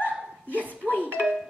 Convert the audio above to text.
Ia spui.